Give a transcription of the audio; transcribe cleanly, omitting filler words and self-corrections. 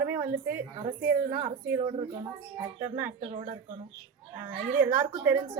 எல்லாருமே வந்துட்டு அரசியல்னா அரசியலோடு இருக்கணும், ஆக்டர்னா ஆக்டரோட இருக்கணும். இது எல்லாருக்கும் தெரிஞ்சு.